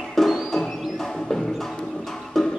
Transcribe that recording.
(no speech)